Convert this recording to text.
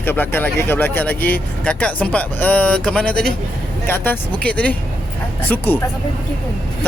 Ke belakang lagi, ke belakang lagi. Kakak sempat ke mana tadi? Ke atas bukit tadi? Suku. Tak sampai bukit pun.